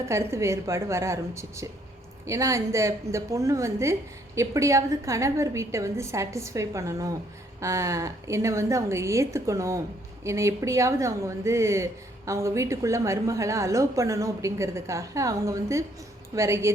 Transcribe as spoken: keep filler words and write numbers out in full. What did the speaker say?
கருத்து வேறுபாடு வர ஆரம்பிச்சிச்சு. ஏன்னா இந்த இந்த பொண்ணு வந்து எப்படியாவது கணவர் வீட்டை வந்து சாட்டிஸ்ஃபை பண்ணணும், என்னை வந்து அவங்க ஏற்றுக்கணும், என்னை எப்படியாவது அவங்க வந்து அவங்க வீட்டுக்குள்ளே மருமகளாக அலோவ் பண்ணணும் அப்படிங்கிறதுக்காக அவங்க வந்து வேறு.